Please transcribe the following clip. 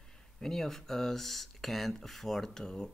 Many of us can't afford to